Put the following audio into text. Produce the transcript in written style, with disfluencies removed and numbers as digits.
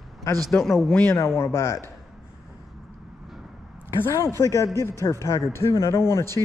I just don't know when I want to buy it. Because I don't think I'd get a Turf Tiger 2, and I don't want to cheat.